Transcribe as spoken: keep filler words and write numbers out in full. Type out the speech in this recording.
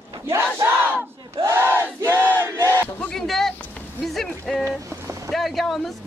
Yaşam, özgürlük. Bugün de bizim e, dergahımız.